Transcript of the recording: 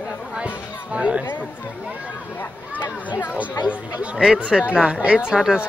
Jetzt, jetzt hat er's.